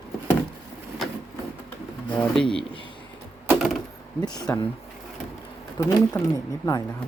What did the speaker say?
Body นิสสัน ตัวนี้มีตำหนินิดหน่อยนะครับ